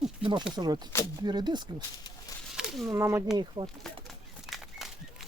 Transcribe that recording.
Нема що сажати. Там дві редиски ось. Ну, нам однієї хватить.